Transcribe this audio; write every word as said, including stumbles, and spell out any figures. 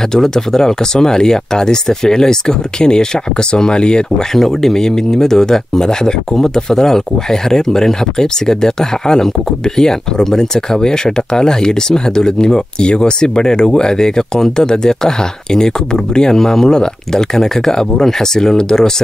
Dowladda Federaalka Soomaaliya, qaadista ficilo iska horkeenaya shacabka Soomaaliyeed waxna u dhimaya midnimadooda. Madaxda xukuumadda federaalku waxay hareer mareen habqaybsiga deeqaha caalamku ku bixiyaan horumarinta kaabayaasha dhaqaalaha iyo dhismaha dowladnimo, iyagoo si badheedh ugu adeega qoondada deeqaha inay ku burburiyaan maamulada dalkana kaga abuuran xasilooni darro.